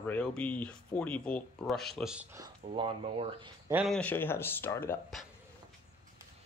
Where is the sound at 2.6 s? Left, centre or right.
Right.